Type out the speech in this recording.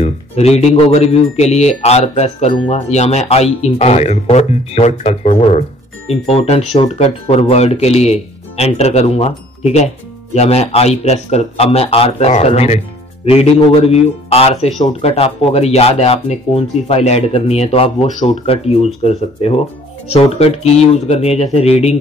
Reading overview के लिए are press करूंगा या मैं I important shortcut for Word. Important shortcut for Word के लिए एंटर करूंगा, ठीक है। या मैं आई प्रेस कर, अब मैं are press कर रहा हूँ। Reading overview are से शॉर्टकट आपको अगर याद है आपने कौन सी फाइल ऐड करनी है तो आप वो शॉर्टकट यूज कर सकते हो। शॉर्टकट की यूज करनी है, जैसे रीडिंग।